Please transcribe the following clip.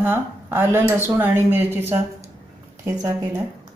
हा आलं लसूण आणि मिरचीचा ठेचा केला.